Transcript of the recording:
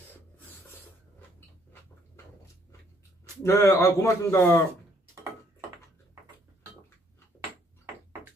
네, 아, 고맙습니다.